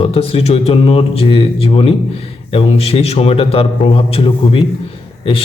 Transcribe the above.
অর্থাৎ শ্রী চৈতন্যর যে জীবনী এবং সেই সময়টা তার প্রভাব ছিল খুবই।